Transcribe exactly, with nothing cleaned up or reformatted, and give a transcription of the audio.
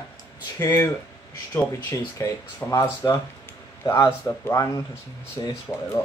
Two strawberry cheesecakes from Asda. The Asda brand, as you can see, is what they look.